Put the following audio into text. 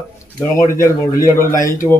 দৰঙৰ এতিয়া বৰধুলীয়া দল নাই, এইটো।